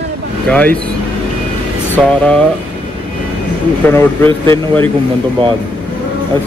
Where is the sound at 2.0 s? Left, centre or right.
Centre.